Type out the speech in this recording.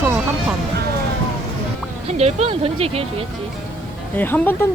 한 판. 한 10번은 던질 기회 주겠지. 예, 한 번.